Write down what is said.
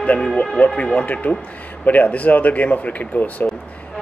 Than what we wanted to. But yeah, this is how the game of cricket goes. So.